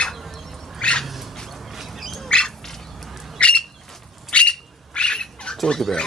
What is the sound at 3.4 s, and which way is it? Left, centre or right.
Bird, left.